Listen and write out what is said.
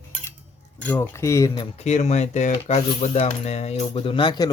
જો ખીર ને ખીરમાં તે કાજુ બદામ ને એવું બધું નાખેલું.